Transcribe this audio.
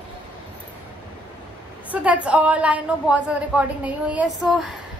So that's all I know. बहुत ज़्यादा recording नहीं हुई है। सो।